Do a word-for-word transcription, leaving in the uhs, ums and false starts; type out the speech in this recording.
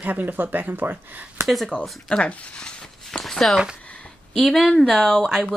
Having to flip back and forth. Physicals. Okay. So even though I will